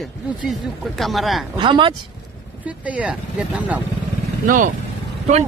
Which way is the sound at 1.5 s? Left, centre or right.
Centre.